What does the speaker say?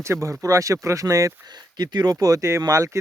भरपूर असे प्रश्न आहेत, किती रोपं होते, माल.